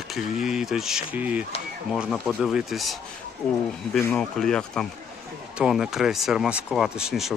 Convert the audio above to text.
Квіточки, можна подивитись у бінокль, як там тоне крейсер "Москва", точніше.